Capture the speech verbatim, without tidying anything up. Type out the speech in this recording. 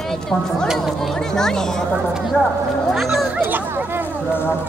あれ、あれ何？